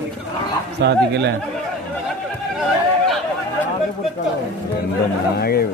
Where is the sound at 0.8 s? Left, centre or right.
Right.